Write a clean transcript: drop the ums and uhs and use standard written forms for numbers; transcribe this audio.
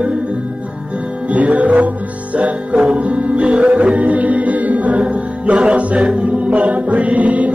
Mir Rucksack und mir Riemen, ja, da sind wir prima.